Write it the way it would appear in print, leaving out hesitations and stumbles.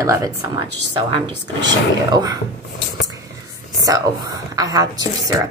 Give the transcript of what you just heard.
I love it so much, so I'm just gonna show you. So I have two syrup.